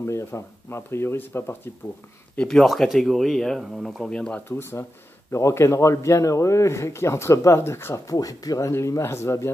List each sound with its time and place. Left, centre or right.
0.0 s a man's voice: left
2.3 s speech: centre
4.1 s speech: centre
4.5 s a man's voice: left
8.1 s a man's voice: left